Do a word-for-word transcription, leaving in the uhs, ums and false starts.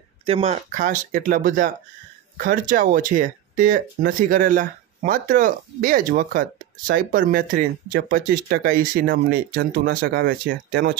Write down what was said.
તેમાં ખાસ એટલા બધા ખર્ચાઓ છે તે નથી કરેલા. માત્ર બે જ વખત સાયપરમેથ્રિન જે પચીસ ટકા ઈસી નામની જંતુનાશક આવે છે તેનો.